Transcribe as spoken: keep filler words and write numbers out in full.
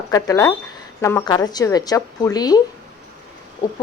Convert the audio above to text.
பக்கத்தில் நம்ம கரைச்சி வச்ச புளி, உப்பு.